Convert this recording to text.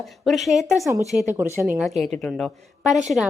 ഒരു ക്ഷേത്ര സമുച്ചയത്തെക്കുറിച്ച് നിങ്ങൾ കേട്ടിട്ടുണ്ടോ? പരശുരാമ.